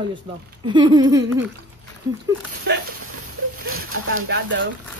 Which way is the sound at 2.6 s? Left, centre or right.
Right.